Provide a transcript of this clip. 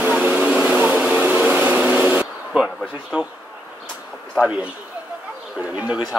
Bueno, pues esto está bien, pero viendo que esa